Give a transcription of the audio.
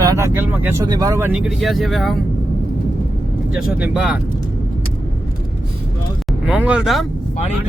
આટા કેલમાં કેશોદની બારોબાર નીકળી ગયા છે. હવે આમ કેશોદની બહાર મંગલધામ પાણી.